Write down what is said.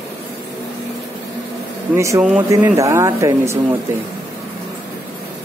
Ini sungut ini ndak ada ini sungutnya.